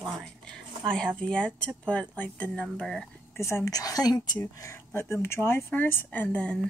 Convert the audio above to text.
Line. I have yet to put like the number because I'm trying to let them dry first and then.